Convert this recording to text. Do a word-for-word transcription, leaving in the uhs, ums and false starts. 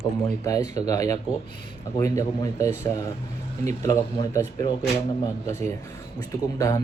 Monetize kagaya ko. Ako, hindi ako monetize sa hindi talaga ako monetize, pero okay lang naman kasi gusto kong dahan.